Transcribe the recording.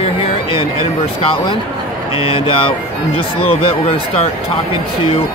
We're here in Edinburgh, Scotland, and in just a little bit we're going to start talking to